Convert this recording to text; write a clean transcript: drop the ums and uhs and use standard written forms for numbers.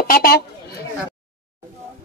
包包。